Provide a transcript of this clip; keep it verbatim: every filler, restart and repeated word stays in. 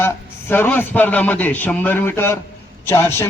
सर्व स्पर्धामध्ये शंभर मीटर, चारशे.